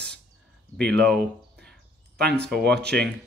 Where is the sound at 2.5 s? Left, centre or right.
Centre.